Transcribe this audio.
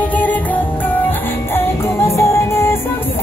길을 걷고 달콤한 사랑을.